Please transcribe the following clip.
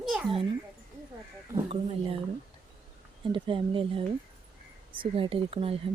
ഞാനും മക്കളും എല്ലാവരും എന്റെ ഫാമിലി എല്ലാവരും സുഖമായിട്ടിരിക്കണം.